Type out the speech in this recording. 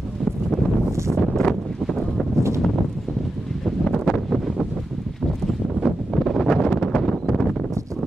(no speech)